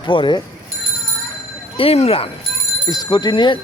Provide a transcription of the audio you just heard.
পরে ইমরান স্কুটি নিয়ে।